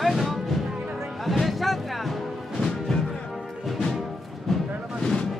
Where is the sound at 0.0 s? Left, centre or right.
Centre.